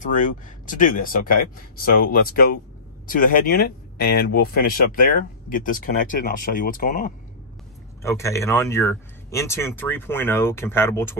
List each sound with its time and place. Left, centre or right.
0.7 s speech: left
8.0 s speech: centre